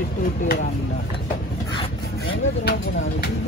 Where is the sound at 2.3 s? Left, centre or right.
Left.